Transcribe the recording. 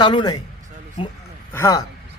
चालू नाही. हां.